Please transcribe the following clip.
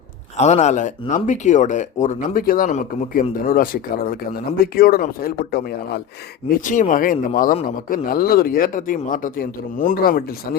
அதனால் நம்பிக்கையோட, ஒரு நம்பிக்கை தான் நமக்கு முக்கியம் தனுராசிக்காரர்களுக்கு. அந்த நம்பிக்கையோடு நாம் செயல்பட்டோமையானால் நிச்சயமாக இந்த மாதம் நமக்கு நல்லதொரு ஏற்றத்தையும் மாற்றத்தையும் தரும். மூன்றாம் வீட்டில் சனி.